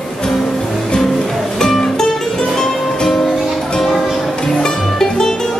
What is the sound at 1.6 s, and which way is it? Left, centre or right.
Music, centre.